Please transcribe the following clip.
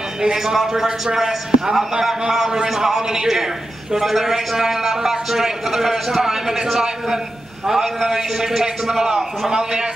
Is Vodka Express, and the back marker is Mahogany Duke. But they race down that back straight for the first time, and it's Ithan Ace who takes them along. From on the